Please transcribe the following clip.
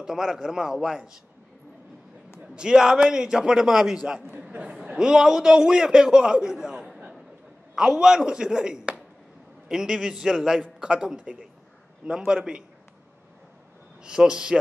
તમારા ઘરમાં અવાય છે. જે આવે ને ઝપટમાં આવી જાય. હું આવું તો હું એ ભેગો આવી જાઉં, આવવાનું જ નહીં. ઇન્ડિવિજ્યુઅલ લાઈફ ખતમ થઈ ગઈ. Number 2, social.